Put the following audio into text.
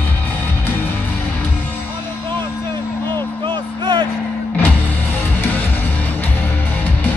Alle warten auf das Recht!